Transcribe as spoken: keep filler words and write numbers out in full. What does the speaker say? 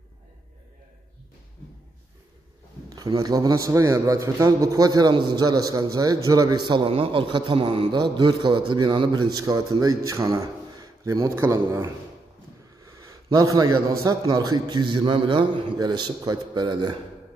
Hurmatli obunachilar, yana bir aytib o'tamiz, bu kvartiramizning joylashgan joyi Jo'rabek saloni orqa tomonida to'rt qavatli binoni birinchi qavatida ikki xona remont qilingan. Narxina kelgan bo'lsak, narxi ikki yuz yigirma million, kelishib qaytib beradi.